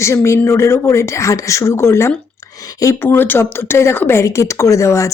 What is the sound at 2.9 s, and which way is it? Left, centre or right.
A woman's voice, left.